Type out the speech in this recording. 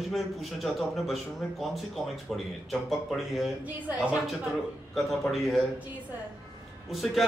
मैं पूछना चाहता हूँ, अपने बचपन में कौन सी कॉमिक्स पढ़ी है? चंपक पढ़ी है? जी सर। अमर चित्र कथा पढ़ी है? जी सर। उससे क्या